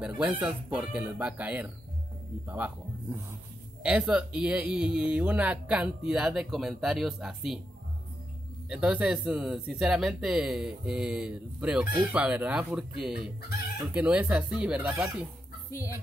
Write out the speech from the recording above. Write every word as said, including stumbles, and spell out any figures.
Vergüenzas porque les va a caer y para abajo. Eso y, y una cantidad de comentarios así. Entonces, sinceramente, eh, preocupa, ¿verdad? Porque, porque no es así, ¿verdad, Pati? Sí.